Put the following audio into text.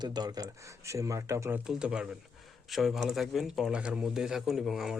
দরকার, সেই মার্কটা আপনারা তুলতে পারবেন। সবাই ভালো থাকবেন, পড়ালেখার মধ্যেই থাকুন এবং আমার।